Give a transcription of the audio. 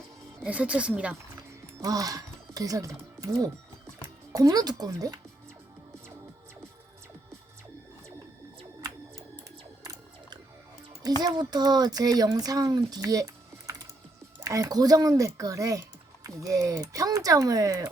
네, 설치했습니다. 와, 개사기다. 뭐 겁나 두꺼운데? 이제부터 제 영상 뒤에, 아니 고정 댓글에 이제 평점을.